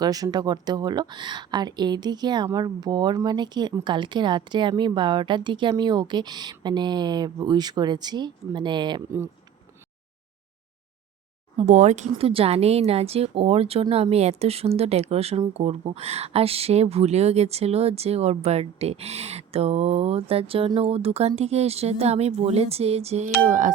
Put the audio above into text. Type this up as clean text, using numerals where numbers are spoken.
ডেকোরেশনটা করতে হলো। আর এইদিকে আমার বর মানে কি কালকে রাত্রে আমি 12টার দিকে আমি ওকে মানে উইশ করেছি। মানে বর কিন্তু জানেই না যে ওর জন্য আমি এত সুন্দর ডেকোরেশন করব। আর সে ভুলেও গেছিলো যে ওর বার্থডে। তো তার জন্য ও দোকান থেকে এসে তো আমি বলেছি যে।